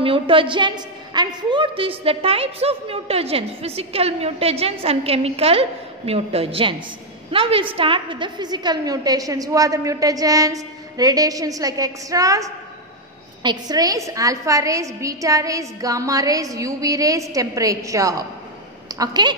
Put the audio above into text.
Mutagens. And fourth is the types of mutagens, physical mutagens and chemical mutagens. Now we'll start with the physical mutations. Who are the mutagens? Radiations like X-rays, alpha rays, beta rays, gamma rays, UV rays, temperature. Okay.